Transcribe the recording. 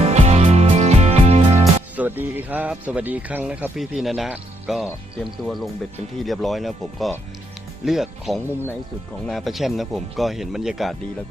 สวัสดีครับ สวัสดีครั้งนะครับ พี่ๆนะนะก็เตรียมตัวลงเบ็ดเป็นที่เรียบร้อยนะผมก็ เลือกของมุมไหนสุดของนาประแช่มนะผมก็เห็นบรรยากาศดีแล้ว